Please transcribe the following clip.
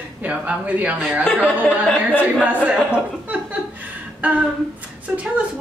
Yeah, I'm with you on there. I draw the line there too myself. So tell us